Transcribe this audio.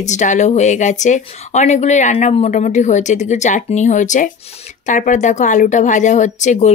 ডালও হয়ে গেছে, অনেকগুলোই রান্না মোটামুটি হয়েছে। এদিকে চাটনি হয়েছে। তারপর দেখো আলুটা ভাজা হচ্ছে, গোল।